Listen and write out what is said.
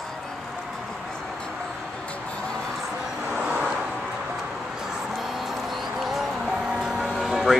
Great.